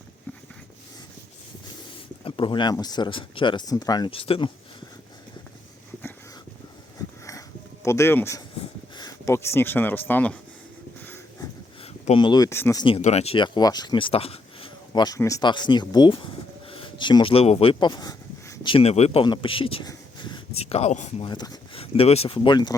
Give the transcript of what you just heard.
Прогуляємось через центральну частину. Подивимось, поки сніг ще не розтанув. Помилуйтесь на сніг, до речі, як у ваших містах. У ваших містах сніг був, чи, можливо, випав, чи не випав, напишіть. Цікаво, бо я так дивився футбольні.